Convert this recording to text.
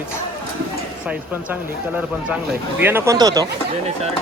Size पण चांगली, colour पण चांगला आहे. बियाणं कोणतं होतं?